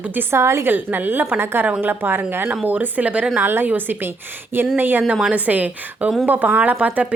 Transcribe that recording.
புத்திசாலிகள், நல்ல பணக்காரவங்கள பாருங்கள். நம்ம ஒரு சில பேரை நான்லாம் யோசிப்பேன், என்ன அந்த மனுஷன் ரொம்ப ஆளை பார்த்தா.